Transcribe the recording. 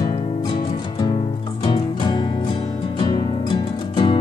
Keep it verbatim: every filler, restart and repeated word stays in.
(no speech)